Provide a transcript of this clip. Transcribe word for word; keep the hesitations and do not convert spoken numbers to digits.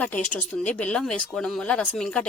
Taste వస్తుంది. బెల్లం వేసుకోవడం వల్ల రసం ఇంకా.